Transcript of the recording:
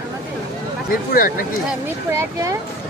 মিরপুর 1 নাকি? হ্যাঁ, মিরপুর 1-এ।